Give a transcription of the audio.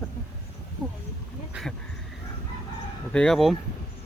โอเคครับผม